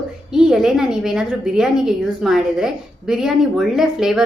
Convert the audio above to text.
ಈ ಎಲೆನ ನೀವೇನಾದರೂ ಬಿರಿಯಾನಿಗೆ ಯೂಸ್ ಮಾಡಿದರೆ ಬಿರಿಯಾನಿ ಒಳ್ಳೆ ಫ್ಲೇವರ್.